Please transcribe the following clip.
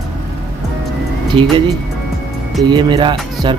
ठीक है जी। तो ये मेरा सर।